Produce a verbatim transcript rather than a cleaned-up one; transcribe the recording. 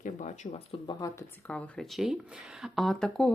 Я бачу, у вас тут багато цікавих речей. А такого